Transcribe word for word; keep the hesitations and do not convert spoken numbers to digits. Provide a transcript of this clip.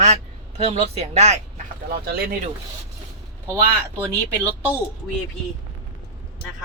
ารถเพิ่มลดเสียงได้นะครับ เดี๋ยวเราจะเล่นให้ดู เพราะว่าตัวนี้เป็นรถตู้ วี ไอ พี นะครับ